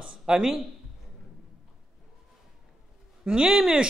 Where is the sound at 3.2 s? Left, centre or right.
Centre.